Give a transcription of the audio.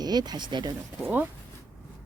다시 내려놓고.